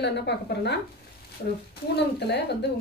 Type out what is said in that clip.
என்ன பார்க்க போகிறோன்னா, ஒரு பூனத்தில் வந்து.